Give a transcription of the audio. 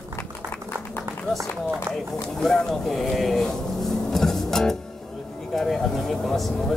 Il prossimo è un brano che voglio dedicare al mio amico Massimo.